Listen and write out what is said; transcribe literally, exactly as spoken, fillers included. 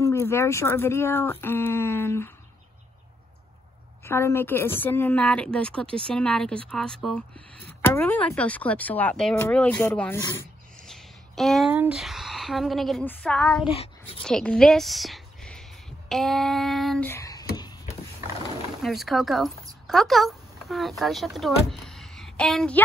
Be a very short video and try to make it as cinematic, those clips as cinematic as possible. I really like those clips a lot. They were really good ones. And I'm gonna get inside, take this, and there's Coco. Coco! All right, gotta shut the door. And yeah.